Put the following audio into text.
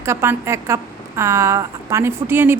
এক কাপ পানি ফুটিয়ে নিব।